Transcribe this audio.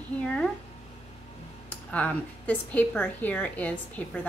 Here. This paper here is paper